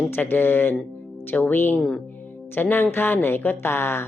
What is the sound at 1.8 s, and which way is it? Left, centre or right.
Speech, centre.